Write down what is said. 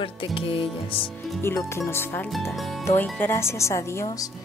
Fuerte que ellas. Y lo que nos falta. Doy gracias a Dios.